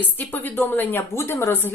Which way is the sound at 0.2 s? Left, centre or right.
Left.